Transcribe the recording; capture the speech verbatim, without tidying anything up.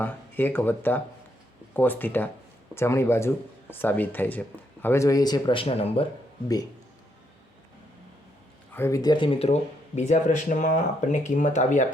એક વત્તા cos theta જમણી બાજુ સાબિત થાય છે. હવે જોઈએ છે પ્રશ્ન નંબર બે. હવે વિદ્યાર્થી મિત્રો, બીજા પ્રશ્નમાં આપણને કિંમત આવી આપી.